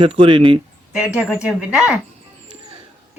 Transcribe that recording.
করিনি। তো এটা করতে হবে না।